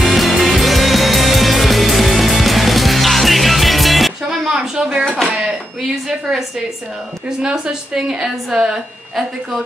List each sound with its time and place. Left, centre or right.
0.0 s music: centre
4.5 s a sound: centre
7.4 s a woman's voice: centre